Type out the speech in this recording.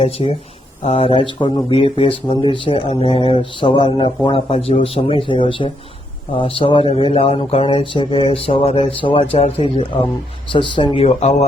છીએ. આ રાજકોટનું બીએપીએસ મંદિર છે અને સવારના 4:45 જેવો સમય થયો છે. સવારે વહેલા આવવાનું કારણ એ છે કે સવારે 4:15થી જ આમ સત્સંગીઓ આવવા.